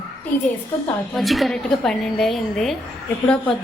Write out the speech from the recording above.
Tea చేసుకొని తాగుతాం. వచ్చి కరెక్ట్గా 12 అయింది. ఎప్పుడో.